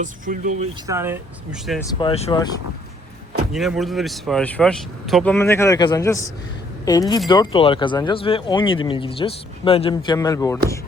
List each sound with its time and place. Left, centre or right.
0.0 s speech: right
0.9 s speech: centre
1.8 s speech: centre
3.5 s speech: centre